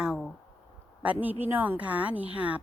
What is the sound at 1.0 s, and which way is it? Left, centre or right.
A woman's voice, right.